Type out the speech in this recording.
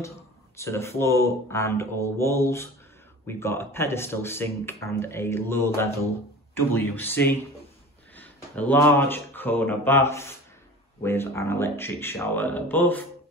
To the floor and all walls. We've got a pedestal sink and a low level WC. A large corner bath with an electric shower above.